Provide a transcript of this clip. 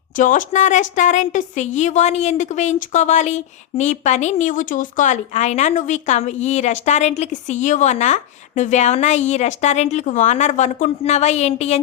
Jyotsna restaurant CEO అని ఎందుకు వేయించుకోవాలి? నీ పని నీవు చూసుకోవాలి. అయినా నువ్వు ఈ రెస్టారెంట్లకి సీఈఓనా? నువ్వేమన్నా ఈ రెస్టారెంట్లకి ఓనర్ అనుకుంటున్నావా ఏంటి అని.